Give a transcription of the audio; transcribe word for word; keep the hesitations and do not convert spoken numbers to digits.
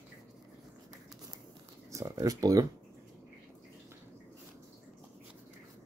So there's blue.